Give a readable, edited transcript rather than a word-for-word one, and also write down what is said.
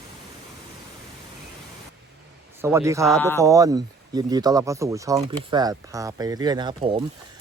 สวัสดีครับทุกคนยินดีต้อนรับเข้าสู่ช่องพี่แฝดพาไปเรื่อยนะครับผม